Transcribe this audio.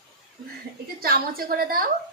একটু চামচে করে দাও।